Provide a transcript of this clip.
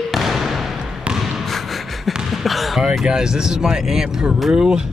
All right guys, this is my Aunt Peru.